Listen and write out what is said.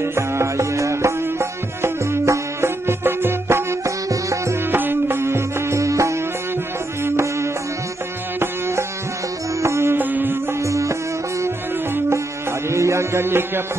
आय। अरे अंजनी के।